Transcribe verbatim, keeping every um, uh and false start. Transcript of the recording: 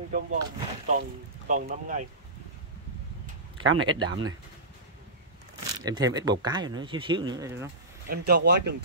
Trong vòng tuần tuần năm ngày. Cám này ít đạm nè. Em thêm ít bột cá vô nữa, xíu xíu nữa cho nó. Em cho quá chừng.